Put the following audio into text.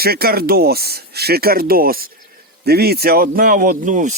Шикардос, шикардос. Дивіться, одна в одну.